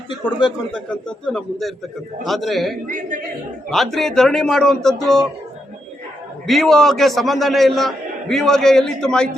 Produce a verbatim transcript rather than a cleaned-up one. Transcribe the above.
ಕೊಡಬೇಕು ಅಂತಕ್ಕಂಥದ್ದು ನಮ್ಮ ಮುಂದೆ ಇರ್ತಕ್ಕಂಥದ್ದು. ಆದರೆ ರಾತ್ರಿ ಧರಣಿ ಮಾಡುವಂಥದ್ದು ಬಿ ಒಗೆ ಸಂಬಂಧನೇ ಇಲ್ಲ. ಬಿ ಒಗೆ ಎಲ್ಲಿತ್ತು ಮಾಹಿತಿ?